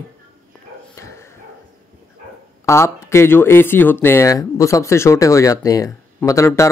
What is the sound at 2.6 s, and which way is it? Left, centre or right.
Speech, centre.